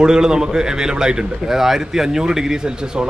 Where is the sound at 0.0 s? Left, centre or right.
Centre.